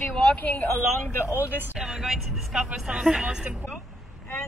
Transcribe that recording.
Be walking along the oldest and we're going to discover some of the most important. And